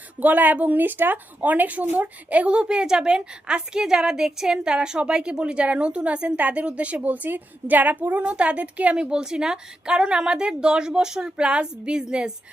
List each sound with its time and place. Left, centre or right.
0.2 s speech: right; by 12.3 s centre